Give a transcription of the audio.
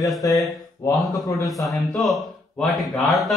చేస్తాయి? వాహక ప్రోటీన్ సహాయంతో వాటి గాఢత.